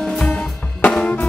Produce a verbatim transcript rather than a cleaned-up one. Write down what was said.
(no speech)